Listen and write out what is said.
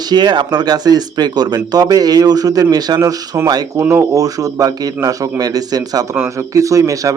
মিশিয়ে আপনার কাছে স্প্রে করবেন। তবে এই ওষুধের মেশানোর সময় কোনো ওষুধ বা কীটনাশক, মেডিসিন, ছত্রাকনাশক কিছুই মেশাবেন।